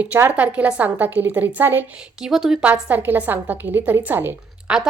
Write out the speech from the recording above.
4 तारखेला सांगता केली तरी चालेल किंवा तुम्ही 5 तारखेला सांगता केली तरी चालेल. आता.